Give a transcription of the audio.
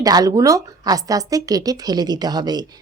ডালগুলো আস্তে আস্তে কেটে ফেলে দিতে হবে।